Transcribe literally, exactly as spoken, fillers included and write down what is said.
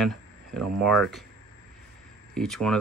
It'll mark each one of